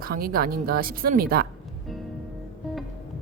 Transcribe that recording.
강의가 아닌가 싶습니다.